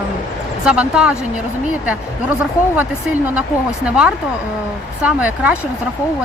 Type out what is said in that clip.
завантажені, розумієте, розраховувати сильно на когось не варто, саме краще розраховувати.